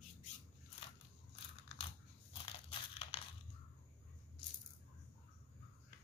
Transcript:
(no speech)